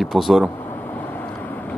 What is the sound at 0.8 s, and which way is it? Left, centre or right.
Vehicle, left.